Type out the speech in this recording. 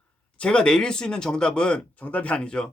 제가 내릴 수 있는 정답은 정답이 아니죠.